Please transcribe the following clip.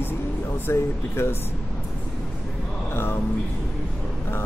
I would say, because.